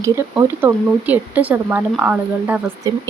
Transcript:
എങ്കിലും ഒരു 98% ആളുകളുടെ അവസ്ഥയും.